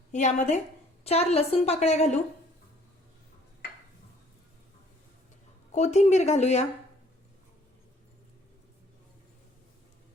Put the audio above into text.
यामध्ये 4 लसूण पाकळ्या घालू, कोथिंबीर घालूया.